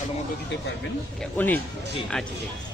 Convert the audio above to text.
ভালো মতো দিতে পারবেন। উনি? জি। আচ্ছা, ঠিক আছে।